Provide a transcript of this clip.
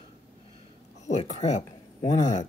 Holy crap, one-eyed.